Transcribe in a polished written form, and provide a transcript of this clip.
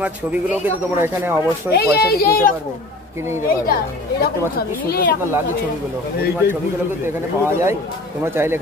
ছবিগুলো কিন্তু তোমরা এখানে অবশ্যই পয়সা দিয়ে কিনতে পারবে, কিনে নিতে পারবে। দেখতে পাচ্ছ কি সুন্দর সুন্দর লাগে ছবিগুলো। বুড়িমার ছবিগুলো কিন্তু এখানে পাওয়া যায়, তোমরা চাইলে।